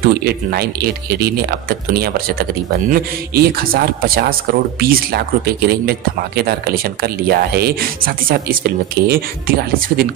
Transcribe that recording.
2898 AD ने अब तक दुनिया भर से तकरीबन 1050 करोड़ 20 लाख रुपए के रेंज में धमाकेदार कलेक्शन कर लिया है। साथ ही साथ इस फिल्म के 43वें दिन।